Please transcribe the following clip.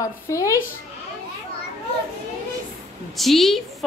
Fish. G.